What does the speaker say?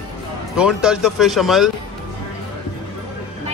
Don't touch the fish, Amal.